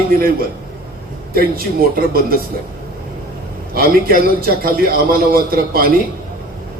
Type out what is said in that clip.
दिलंय वर, त्यांची मोटर बंदच नाही. आम्ही कॅनलच्या खाली, आम्हाला मात्र पाणी.